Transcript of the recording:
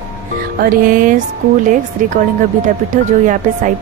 और ये स्कूल है श्री कलिंग विद्यापीठ, जो यहाँ पे साई।